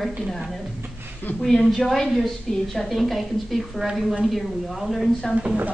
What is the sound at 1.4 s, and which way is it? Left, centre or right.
A woman's voice, centre.